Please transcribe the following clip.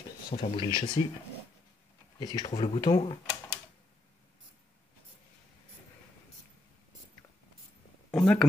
Sans faire bouger le châssis. Et si je trouve le bouton, on a quand